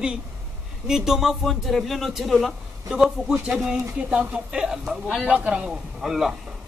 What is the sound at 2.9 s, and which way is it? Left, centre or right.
Speech, centre.